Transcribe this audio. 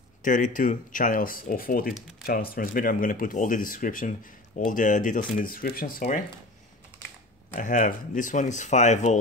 32 channels or 40 channels transmitter. I'm gonna put all the description, all the details in the description, sorry. I have, this one is 5 volt.